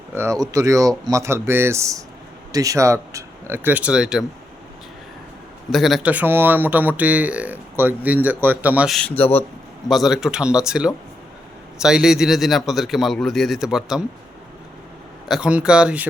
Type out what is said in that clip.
উত্তরীয় মাথার base, T shirt, ক্রেস্টের item. দেখেন, একটা সময় মোটামুটি কয়েকদিন, কয়েকটা মাস যাবৎ বাজার একটু ঠান্ডা ছিল, চাইলেই দিনে দিনে আপনাদেরকে মালগুলো দিয়ে দিতে পারতাম। এখনকার হিসেবে।